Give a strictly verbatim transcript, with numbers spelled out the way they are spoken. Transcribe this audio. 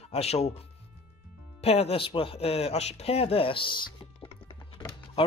I shall pair this with, uh, I should pair this. I